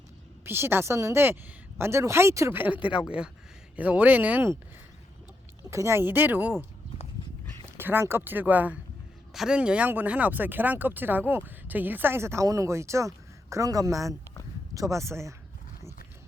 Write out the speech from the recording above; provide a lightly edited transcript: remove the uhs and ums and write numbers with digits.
빛이 났었는데 완전히 화이트로 변했더라고요. 그래서 올해는 그냥 이대로 계란 껍질과 다른 영양분 하나 없어요. 계란 껍질하고 저 일상에서 나오는 거 있죠. 그런 것만 줘봤어요.